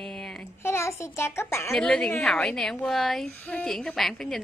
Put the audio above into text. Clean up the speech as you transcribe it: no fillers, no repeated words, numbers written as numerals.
Hello, xin chào các bạn. Nhìn lên điện thoại nè em ơi. Nói chuyện các bạn phải nhìn.